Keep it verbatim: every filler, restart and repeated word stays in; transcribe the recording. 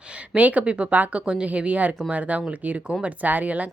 Makeup இப்போ பார்க்க கொஞ்சம் ஹெவியாக இருக்க மாதிரி தான் உங்களுக்கு இருக்கும். பட் சாரியெல்லாம்.